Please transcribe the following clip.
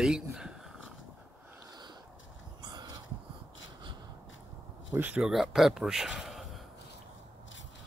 Eating. We still got peppers.